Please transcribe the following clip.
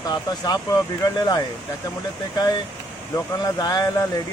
आता शाप बिघडलेला आहे, त्याच्यामुळे ते काय लोकांना जायला लेडी.